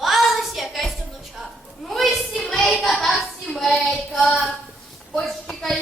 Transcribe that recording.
Якесь онучатко. Ну і сімейка так сімейка. Хоч.